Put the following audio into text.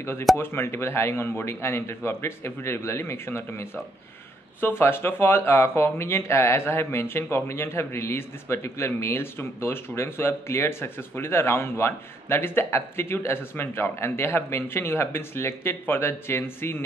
Because we post multiple hiring, onboarding and interview updates every day regularly. Make sure not to miss out. So first of all, Cognizant, as I have mentioned, Cognizant have released this particular mails to those students who have cleared successfully the round 1, that is the aptitude assessment round, and they have mentioned you have been selected for the GenSci